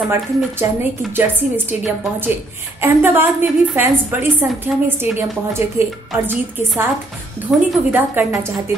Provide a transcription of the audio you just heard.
समर्थन में चेन्नई की जर्सी में स्टेडियम पहुंचे। अहमदाबाद में भी फैंस बड़ी संख्या में स्टेडियम पहुंचे थे और जीत के साथ धोनी को विदा करना चाहते।